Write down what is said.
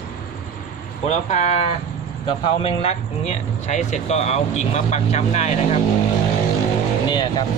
โหระพากะเพราแมงลักอย่างเงี้ยใช้เสร็จก็เอากิ่งมาปักชำได้นะครับ เนี่ยครับ